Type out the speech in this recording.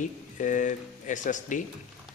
SSD.